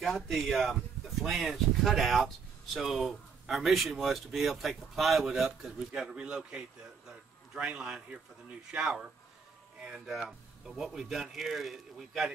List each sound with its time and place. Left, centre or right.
0.0 s a man's voice: centre